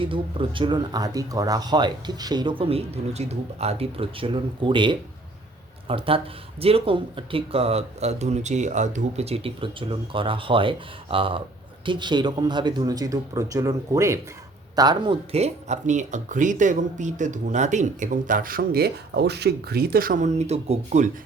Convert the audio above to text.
ধূপ প্রজ্বলন আদি করা হয়, ঠিক সেই রকমই ধুনুচি ধূপ আদি প্রজ্বলন করে, অর্থাৎ যেরকম ঠিক ধুনুচি ধূপ যেটি প্রজ্বলন করা হয়, ঠিক সেই রকমভাবে ধুনুচি ধূপ প্রজ্বলন করে তার মধ্যে আপনি ঘৃত এবং পীত ধুনা দিন এবং তার সঙ্গে অবশ্যই ঘৃত সমন্বিত গুগ্গুল।